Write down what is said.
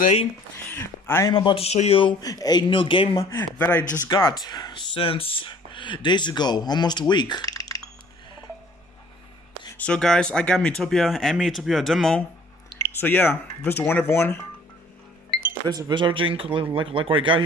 Today, I am about to show you a new game that I just got since days ago, almost a week. So guys, I got Miitopia and Miitopia demo. So yeah, this is the wonderful one. This is everything like what I got here.